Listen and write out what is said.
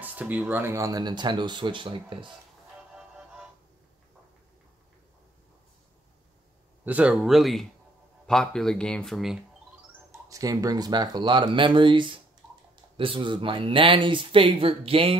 To be running on the Nintendo Switch like this. This is a really popular game for me. This game brings back a lot of memories. This was my nanny's favorite game.